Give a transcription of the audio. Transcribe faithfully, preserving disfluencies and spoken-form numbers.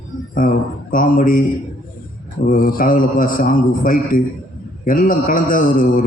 Comedy, கலகலப்பாக song, fight எல்லாம் கலந்த ஒரு ஒரு.